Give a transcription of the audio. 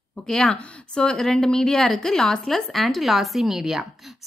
ஓகேயா? ஸோ ரெண்டு மீடியா இருக்குது, lossless and லாசி media.